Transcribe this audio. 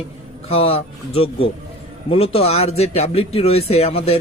খাওয়া যোগ্য। মূলত আর যে ট্যাবলেটটি রয়েছে আমাদের।